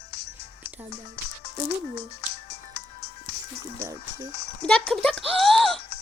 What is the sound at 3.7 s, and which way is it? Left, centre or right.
Speech, centre.